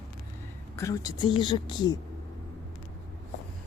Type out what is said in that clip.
Коротше, це їжаки.